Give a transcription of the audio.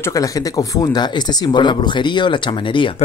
Hecho que la gente confunda este símbolo con la brujería o la chamanería.